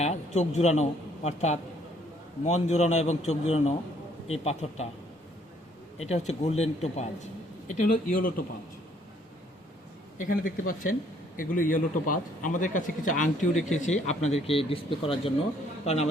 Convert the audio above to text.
চোখ জুড়ানো, অর্থাৎ মন জুড়ানো এবং চোখ জুড়ানো এই পাথরটা, এটা হচ্ছে গোল্ডেন টোপাজ, এটা হলো ইয়েলো টোপাজ। এখানে দেখতে পাচ্ছেন এগুলো ইয়েলো টোপাজ। আমাদের কাছে কিছু আংটিও রেখেছি আপনাদেরকে ডিসপ্লে করার জন্য, কারণ।